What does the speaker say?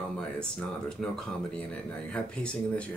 It's not, there's no comedy in it. Now you have pacing in this, you